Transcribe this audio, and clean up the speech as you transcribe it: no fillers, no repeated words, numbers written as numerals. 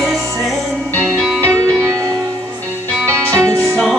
Listen to the song.